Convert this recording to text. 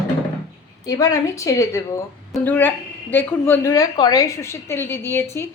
এবার আমি ছেড়ে দেব। বন্ধুরা দেখুন বন্ধুরা, কড়াইয়ে সর্ষের তেল দিয়ে দিয়েছি।